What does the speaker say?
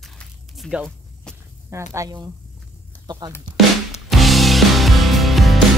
Let's go. Na tayong tukag.